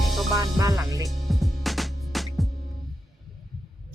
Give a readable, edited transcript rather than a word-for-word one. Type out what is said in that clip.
ก็บ้านหลังเล็ก